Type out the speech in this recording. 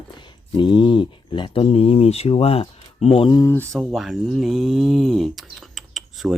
นี่และต้นนี้มีชื่อว่ามนต์สวรรค์นี่ สวย